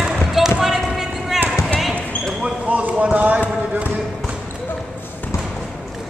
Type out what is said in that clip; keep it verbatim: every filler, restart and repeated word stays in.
We don't want it to hit the ground, okay? Everyone close one eye when you're doing it.